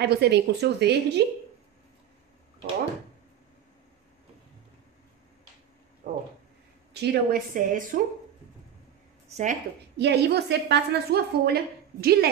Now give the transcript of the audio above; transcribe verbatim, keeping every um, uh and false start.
Aí você vem com o seu verde, ó, ó, tira o excesso, certo? E aí você passa na sua folha de leve.